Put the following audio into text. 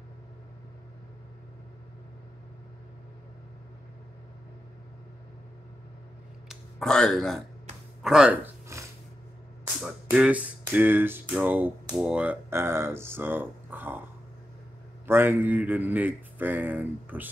Crazy, ain't it? Crazy. But this is your boy Azacar. Bring you the Knicks fan perspective.